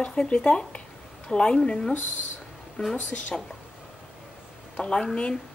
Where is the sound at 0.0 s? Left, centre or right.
Left.